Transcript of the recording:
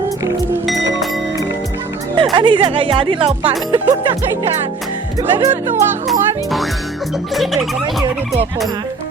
อันนี้จักรยานที่เราปั่นดูจักรยานแล้วดูตัวคน เด็กก็ไม่เยอะดูตัวคน